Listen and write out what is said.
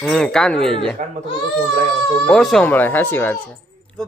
કાન વી ગયા. કાનમાં થોડું ઓછું સંભળાય, આમાં ઓછું સંભળાય, સાચી વાત છે.